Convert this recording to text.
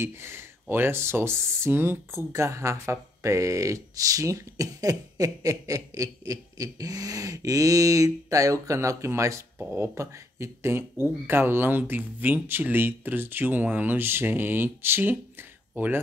Olha só, 5 garrafas PET. Eita, é o canal que mais popa. E tem o galão de 20 litros de um ano, gente. Olha.